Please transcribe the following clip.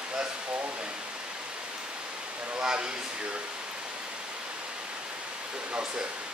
Less folding and a lot easier. No, sit.